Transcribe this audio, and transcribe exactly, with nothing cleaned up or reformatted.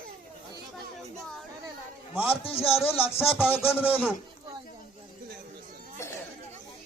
మారుతీష్ గారు లక్ష పదకొండు వేలు.